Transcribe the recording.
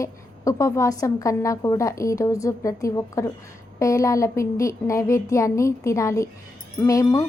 ఉపవాసం కన్నా కూడా ఈరోజు ప్రతి ఒక్కరూ పేలాల పిండి నైవేద్యాన్ని తినాలి. మేము.